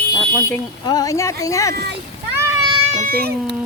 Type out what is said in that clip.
Konting, oh, ingat, ingat. Konting.